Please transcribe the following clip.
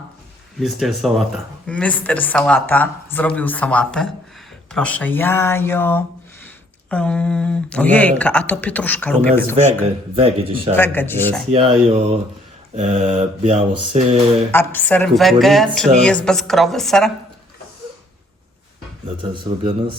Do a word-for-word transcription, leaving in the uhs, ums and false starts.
Mister Sałata. Mister Sałata zrobił sałatę. Proszę, jajo. Um, ojejka, a to pietruszka, lubię Ona jest pietruszkę. Wege, wege dzisiaj. Wege dzisiaj. Jest jajo, e, biały ser, A ser wege, kukurydza. Czyli jest bez krowy ser? No to jest zrobione.